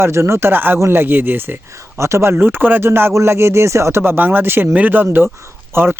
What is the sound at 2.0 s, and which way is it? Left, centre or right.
Speech, right.